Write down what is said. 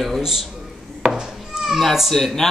And that's it. Now.